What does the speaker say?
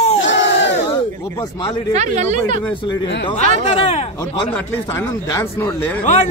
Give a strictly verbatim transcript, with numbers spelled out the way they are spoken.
ಒಬ್ಬ small idiot, ಇನ್ನೊಬ್ಬ international idiot. ಅವ್ರು ಬಂದು ಅಟ್ಲೀಸ್ಟ್ ಅಣ್ಣನ್ ಡ್ಯಾನ್ಸ್ ನೋಡ್ಲಿ.